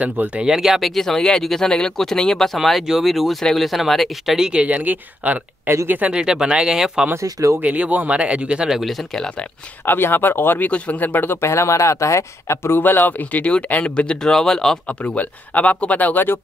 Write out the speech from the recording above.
बोलते हैं। यानी कि आप एक चीज़ समझ गए, एजुकेशन रेगुलेशन कुछ नहीं है, बस हमारे जो भी रूल्स रेगुलेशन हमारे स्टडी के यानी कि एजुकेशन रिलेटेड बनाए गए हैं फार्मासिस्ट लोगों के लिए, वो हमारा एजुकेशन रेगुलेशन कहलाता है। अब यहाँ पर और भी कुछ फंक्शन पढ़ो तो पहला हमारा आता है approval of institute and withdrawal of approval. अब आपको पता होगा जो